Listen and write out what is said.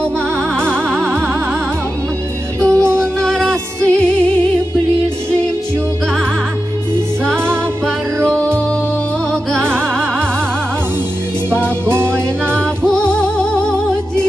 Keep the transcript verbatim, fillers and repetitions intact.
Луна рассыплет жемчуга и за порогом спокойно будет.